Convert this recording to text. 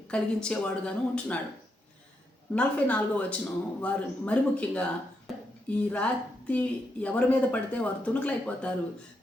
కలిగించేవాడుగాను ఉంటున్నాడు. 44వ వచనం వారు మరి ముఖ్యంగా ఈ రాతి ఎవరి మీద పడితే వారు తుణుకులైపోతారు.